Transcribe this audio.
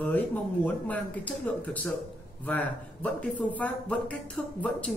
Với mong muốn mang cái chất lượng thực sự và vẫn cái phương pháp, vẫn cách thức, vẫn chương.